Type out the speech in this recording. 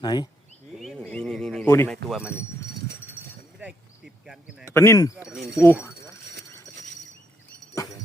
ไหน นี่นี่นี่นี่ โอ้นี่ ไม่ตัวมันนี่ ปลานิน นี่ โอ้